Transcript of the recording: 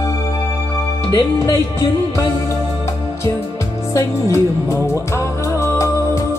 Đêm nay chuyến bay trời xanh như màu áo.